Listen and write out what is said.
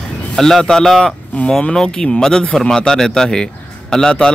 अल्लाह ताला मोमिनों की मदद फरमाता रहता है। अल्लाह ताला।